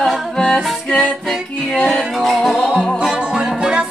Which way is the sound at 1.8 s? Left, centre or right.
Centre.